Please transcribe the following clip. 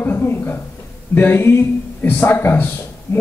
Nunca. De ahí sacas.